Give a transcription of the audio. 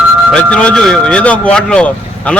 ప్రతిరోజు ఏదో ఒక వార్డులో అన్న.